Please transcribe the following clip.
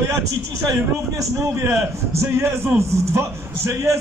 Ja ci dzisiaj również mówię, że Jezus.